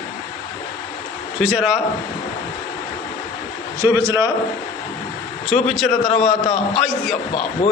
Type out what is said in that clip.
చూసారా? చూపించిన తర్వాత అయ్య బాబోయ్.